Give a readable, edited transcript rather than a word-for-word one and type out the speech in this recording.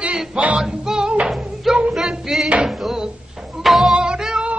반공정대 비도.